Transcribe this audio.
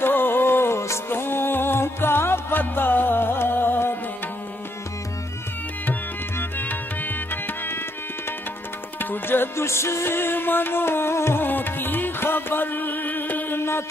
दोस्तों का पता नहीं, तुझे दुश्मनों की खबर न।